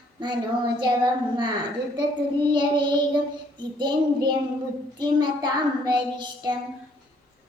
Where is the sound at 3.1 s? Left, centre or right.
Centre.